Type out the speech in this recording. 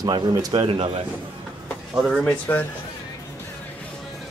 My roommate's bed and my other roommate's bed.